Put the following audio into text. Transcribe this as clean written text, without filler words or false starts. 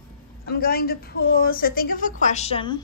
I'm going to pull, so think of a question.